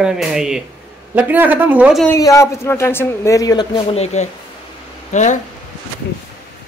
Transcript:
में है ये लकड़ियाँ ख़त्म हो जाएंगी, आप इतना टेंशन ले रही हो लकड़ियों को लेके, हैं?